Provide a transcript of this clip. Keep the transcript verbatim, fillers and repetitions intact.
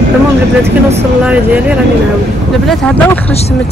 المهم البنات كي نوصل l'arrêt ديالي راني نعاود. البنات هذا وخرجت من.